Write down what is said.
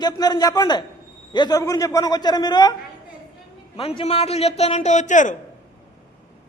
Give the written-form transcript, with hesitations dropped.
చెప్తున్నారని చెప్పండి. యేసు ప్రభు గురించి చెప్పుకోడానికి వచ్చారా మీరు? మంచి మాటలు చెప్తానంటే వచ్చారు.